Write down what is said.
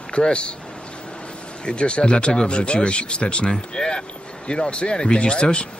Dlaczego wrzuciłeś wsteczny? Widzisz coś?